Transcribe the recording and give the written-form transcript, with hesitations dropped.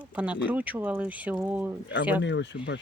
Понакручували всього. А вони ось, бачиш,